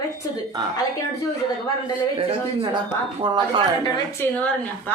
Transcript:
വെച്ചത്. അതൊക്കെ എന്നോട് ചോദിച്ചതൊക്കെ പറഞ്ഞിട്ടല്ലേ വെച്ചത്. അപ്പൊ അത് പറഞ്ഞിട്ടാണ് വെച്ചേന്ന് പറഞ്ഞു. അപ്പൊ.